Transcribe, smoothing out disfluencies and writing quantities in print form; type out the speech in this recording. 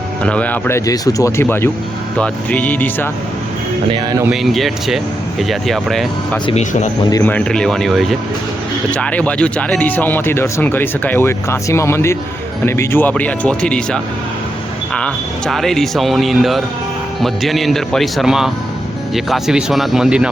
અને હવે આપણે જઈશું ચોથી બાજુ. તો આ ત્રીજી દિશા અને આ એનો મેઇન ગેટ છે કે જ્યાંથી આપણે કાશી વિશ્વનાથ મંદિરમાં એન્ટ્રી લેવાની હોય છે. તો ચારે બાજુ, ચારે દિશાઓમાંથી દર્શન કરી શકાય એવું એક કાશીમાં મંદિર અને બીજું આપણી આ ચોથી દિશા. આ ચારેય દિશાઓની અંદર મધ્યની અંદર પરિસરમાં જે કાશી વિશ્વનાથ મંદિરના.